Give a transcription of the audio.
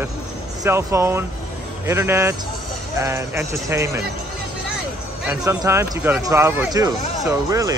Cell phone, internet, and entertainment. And sometimes you gotta travel too. So really,